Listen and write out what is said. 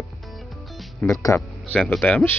ምርካብ እዚኣ ንፈልጣ ኢና ምሽ?